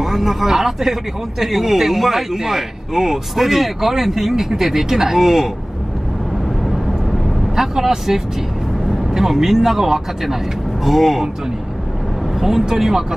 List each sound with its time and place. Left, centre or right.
0.0 s speech: centre
7.5 s speech: centre
12.4 s speech: centre